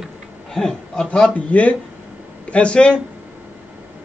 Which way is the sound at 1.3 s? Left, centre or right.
Left.